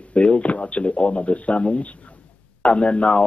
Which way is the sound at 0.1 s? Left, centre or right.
Left.